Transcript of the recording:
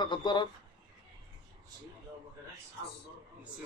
الضرر.